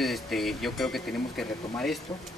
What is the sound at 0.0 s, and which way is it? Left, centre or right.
Speech, centre.